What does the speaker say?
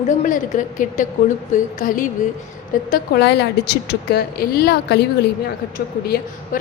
உடம்புல இருக்கிற கெட்ட கொழுப்பு, கழிவு, இரத்த குழாயில் அடிச்சிட்ருக்க எல்லா கழிவுகளையுமே அகற்றக்கூடிய ஒரு.